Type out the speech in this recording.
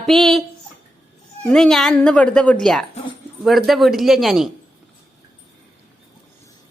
അപ്പി, ഇന്ന് ഞാൻ വെറുതെ വിടില്ല, വെറുതെ വിടില്ല ഞാൻ.